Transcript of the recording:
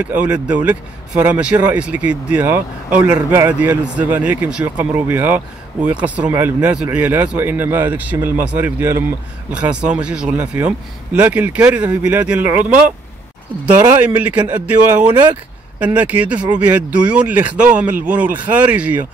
أو لا داولك، فراه ماشي الرئيس اللي كيديها أو الرباعه ديالو الزبانيه كيمشيو يقمروا بها ويقصروا مع البنات والعيالات، وإنما هذاك الشيء من المصاريف ديالهم الخاصة وماشي شغلنا فيهم. لكن الكارثة في بلادنا العظمى الضرائب اللي كنأديوها هناك ان كيدفعوا بها الديون اللي خداوها من البنوك الخارجية.